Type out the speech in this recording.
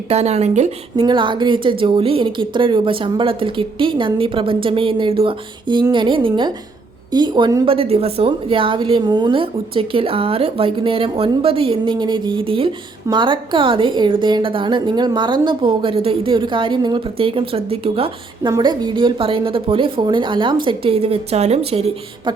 കിട്ടാനാണെങ്കിൽ നിങ്ങൾ ആഗ്രഹിച്ച ജോലി എനിക്ക് ഇത്ര രൂപ ശമ്പളത്തിൽ കിട്ടി, നന്ദി പ്രപഞ്ചമേ എന്നെഴുതുക. ഇങ്ങനെ നിങ്ങൾ ഈ 9 ദിവസവും രാവിലെ 3, ഉച്ചയ്ക്ക് 6, വൈകുന്നേരം 9 എന്നിങ്ങനെ രീതിയിൽ മറക്കാതെ എഴുതേണ്ടതാണ്. നിങ്ങൾ മറന്നു പോകരുത്. ഇത് ഒരു കാര്യം നിങ്ങൾ പ്രത്യേകം ശ്രദ്ധിക്കുക. നമ്മുടെ വീഡിയോയിൽ പറയുന്നത് പോലെ ഫോണിൽ അലാം സെറ്റ് ചെയ്ത് വെച്ചാലും ശരി.